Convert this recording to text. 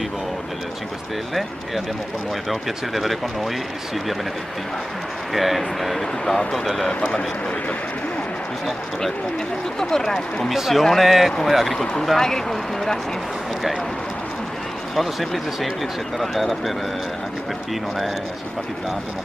Del 5 Stelle e abbiamo il piacere di avere con noi Silvia Benedetti, che è un deputato del Parlamento italiano. Giusto? Corretto? È tutto corretto. Commissione come agricoltura? Agricoltura, sì. Ok. Cosa semplice semplice, terra terra, anche per chi non è simpatizzante, non